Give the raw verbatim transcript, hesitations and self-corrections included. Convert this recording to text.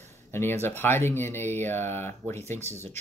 And he ends up hiding in a uh, what he thinks is a